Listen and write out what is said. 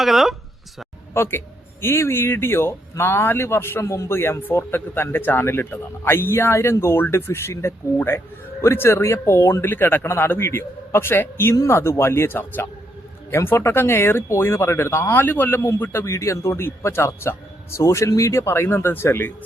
Okay, ഈ video 4 വർഷം മുമ്പ് M4 tech തന്റെ ചാനലിട്ടതാണ്. 5000 ഗോൾഡ് ഫിഷിന്റെ കൂടെ ഒരു ചെറിയ പോണ്ടിൽ കിടക്കണതാണ് വീഡിയോ. പക്ഷെ ഇന്നത് വലിയ ചർച്ച. M4 tech അങ്ങ് ഏറിപ്പോയി എന്ന് പറയേണ്ടത്. 4 കൊല്ലം മുമ്പിട്ട വീഡിയോ എന്തുകൊണ്ട് ഇപ്പൊ ചർച്ച? സോഷ്യൽ മീഡിയ പറയുന്നത് എന്താ വെച്ചാല്,